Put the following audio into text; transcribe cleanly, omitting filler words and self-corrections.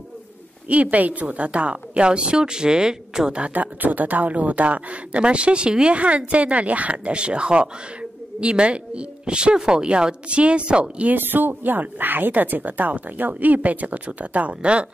预备主的道，要修直主的道路的。那么施洗约翰在那里喊的时候，你们是否要接受耶稣要来的这个道呢？要预备这个主的道呢？